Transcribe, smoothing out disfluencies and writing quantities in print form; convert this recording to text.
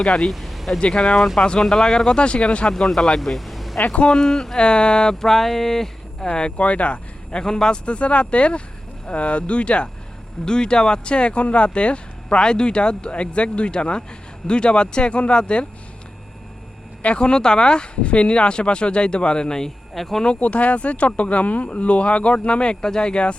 গাড়ি, যেখানে আমার 5 ঘন্টা লাগার কথা সেখানে 7 ঘন্টা লাগবে। এখন প্রায় কয়টা এখন বাজতেছে? রাতের 2টা বাজছে এখন রাতের, প্রায় 2টা, এক্স্যাক্ট 2টা না, 2টা বাজছে এখন রাতের। এখনও তারা ফেনীর আশেপাশেও যাইতে পারে নাই। এখনও কোথায় আছে? চট্টগ্রাম লোহাগড় নামে একটা জায়গা আছে।